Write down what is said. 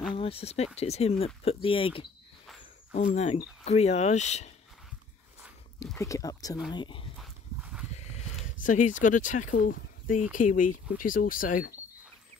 And I suspect it's him that put the egg on that grillage. I'll pick it up tonight. So he's got to tackle the kiwi, which is also